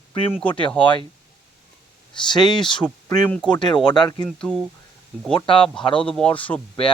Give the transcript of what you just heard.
Supreme কোর্টে হয়, সেই সুপ্রিম কোর্টের অর্ডার কিন্তু গোটা ভারতবর্ষ।